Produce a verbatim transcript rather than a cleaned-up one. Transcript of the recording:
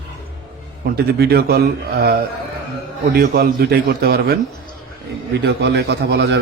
ফোনটিতে video call, audio call দুইটাই করতে পারবেন। ভিডিও কলে কথা বলা যাবে।